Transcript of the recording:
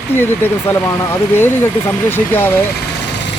ചെയ്തിട്ടേക്കുന്ന സ്ഥലമാണ്. അത് വേലി കെട്ടി സംരക്ഷിക്കാതെ.